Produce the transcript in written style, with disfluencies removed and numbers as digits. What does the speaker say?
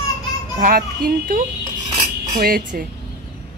ভাত কিন্তু হয়েছে।